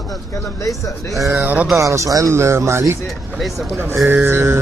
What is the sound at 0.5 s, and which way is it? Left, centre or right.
Speech, left.